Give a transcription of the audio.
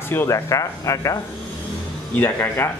De acá a acá y de acá a acá.